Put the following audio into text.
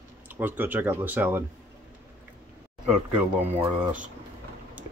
Let's go check out the salad. Let's get a little more of this.